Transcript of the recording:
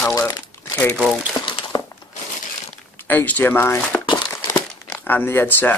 Power, the cable, HDMI, and the headset.